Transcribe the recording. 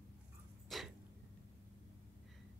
(no speech)